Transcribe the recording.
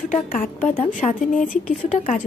কিছুটা কাঠবাদাম, সাথে নিয়েছি কিছুটা কাজু।